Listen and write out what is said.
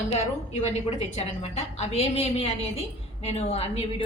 బంగారు ఇవన్నీ కూడా తెచ్చారనమాట. అవి ఏమేమి అనేది నేను అన్ని వీడియో.